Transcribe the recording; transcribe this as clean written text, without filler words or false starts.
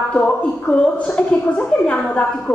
I coach e che cos'è che mi hanno dato i coach?